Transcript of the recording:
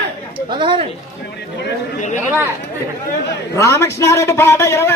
రామకృష్ణారెడ్డి పాట 20.